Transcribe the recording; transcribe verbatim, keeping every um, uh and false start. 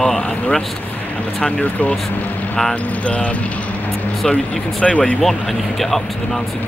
And the rest, and Latanya of course. And um, so you can stay where you want and you can get up to the mountains.